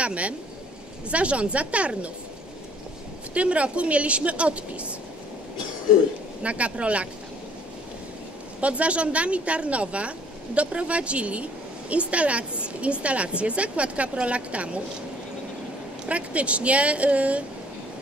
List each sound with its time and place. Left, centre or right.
0.0 s a woman's voice: right
3.3 s a woman's voice: right
6.4 s a woman's voice: right
8.5 s a woman's voice: right
16.1 s a woman's voice: right